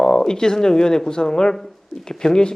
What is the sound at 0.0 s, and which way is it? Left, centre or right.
Speech, left.